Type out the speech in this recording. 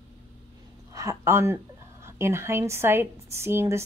In hindsight, seeing this